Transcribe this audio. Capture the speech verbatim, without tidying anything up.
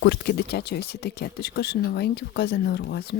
Куртки дитячі, ось етикеточка, що новенькі, вказано розмір.